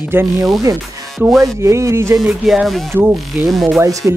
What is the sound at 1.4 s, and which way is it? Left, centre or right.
Speech, right.